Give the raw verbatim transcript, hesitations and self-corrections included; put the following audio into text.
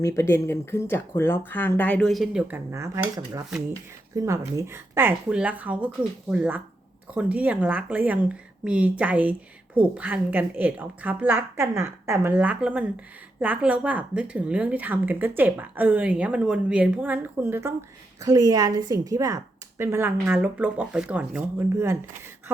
มีประเด็นกันขึ้นจากคนรอบข้างได้ด้วยเช่นเดียวกันนะไพ่สำรับนี้ขึ้นมาแบบนี้ แต่คุณและเขาก็คือคนรัก คนที่ยังรักและยังมีใจผูกพันกัน Eight of Cups รักกันอะแต่มันรักแล้วมันรักแล้วแบบนึกถึงเรื่องที่ทำกันก็เจ็บอะเอออย่างเงี้ยมันวนเวียนพวกนั้นคุณจะต้องเคลียร์ในสิ่งที่แบบเป็นพลังงานลบๆออกไปก่อนเนาะเพื่อนๆ